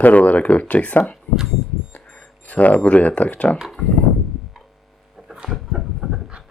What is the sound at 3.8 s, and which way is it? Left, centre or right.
Speech, centre.